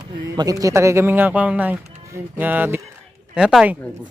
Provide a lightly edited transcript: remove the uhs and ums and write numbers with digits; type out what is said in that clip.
Makikita kay kami nga kuan, Nay. Nga di, Tay.